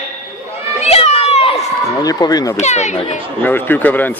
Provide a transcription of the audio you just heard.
No nie powinno być karnego. Miałeś piłkę w ręce.